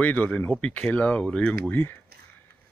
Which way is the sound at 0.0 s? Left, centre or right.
Centre.